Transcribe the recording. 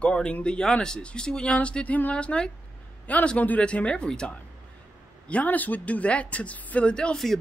Guarding the Giannis's. You see what Giannis did to him last night? Giannis gonna do that to him every time. Giannis would do that to Philadelphia.